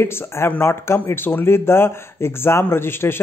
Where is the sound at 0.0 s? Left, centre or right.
Left.